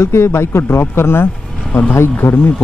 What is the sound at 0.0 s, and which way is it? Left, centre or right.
Speech, left.